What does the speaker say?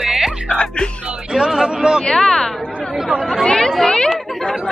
You want to have a vlog? Yeah. See?